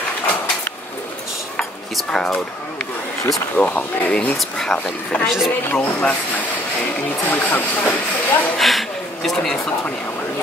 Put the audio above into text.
He's proud. He was real hungry, and he's proud that he finished it. I just rolled last night, okay? I need to wake up. Just kidding, I slept 20 hours.